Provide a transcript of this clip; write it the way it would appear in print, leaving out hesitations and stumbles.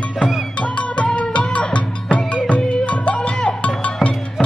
東電は責任を取れ。